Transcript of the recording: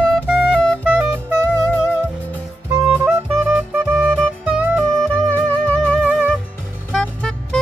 (no speech)